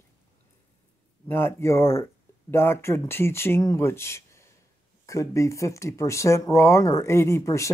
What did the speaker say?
Not your doctrine teaching, which could be 50% wrong or 80%